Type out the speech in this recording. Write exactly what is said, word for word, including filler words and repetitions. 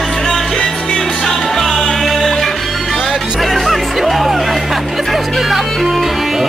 Z radzieckim szampanem. Patrzcie, jesteśmy tam.